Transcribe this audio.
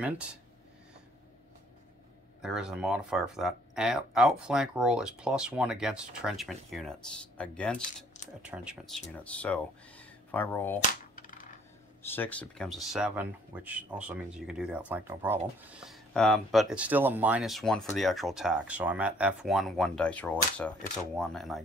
There is a modifier for that. Outflank roll is +1 against entrenchment units. Against entrenchment units. So if I roll 6, it becomes a 7, which also means you can do the outflank, no problem. But it's still a -1 for the actual attack. So I'm at F1, 1 dice roll. It's a 1, and I